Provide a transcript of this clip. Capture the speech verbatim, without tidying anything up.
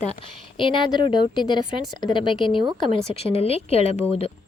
ಏನಾದರೂ ಡೌಟ್ ಇದ್ದರೆ ಫ್ರೆಂಡ್ಸ್, ಅದರ ಬಗ್ಗೆ ನೀವು ಕಮೆಂಟ್ ಸೆಕ್ಷನಲ್ಲಿ ಕೇಳಬಹುದು.